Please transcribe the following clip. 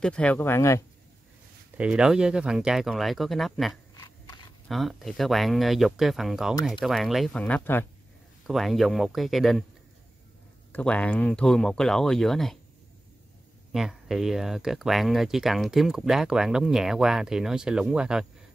Tiếp theo các bạn ơi, thì đối với cái phần chai còn lại có cái nắp nè. Đó, thì các bạn dục cái phần cổ này, các bạn lấy phần nắp thôi. Các bạn dùng một cái cây đinh, các bạn thui một cái lỗ ở giữa này nha. Thì các bạn chỉ cần kiếm cục đá, các bạn đóng nhẹ qua thì nó sẽ lủng qua thôi.